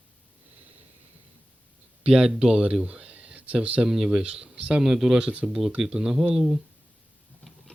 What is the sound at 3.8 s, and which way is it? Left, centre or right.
Speech, centre.